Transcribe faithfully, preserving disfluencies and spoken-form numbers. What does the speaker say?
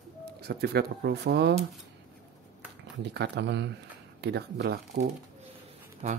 Certificate approval, warranty card namun tidak berlaku.